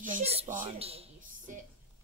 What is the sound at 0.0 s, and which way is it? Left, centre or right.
Speech, centre.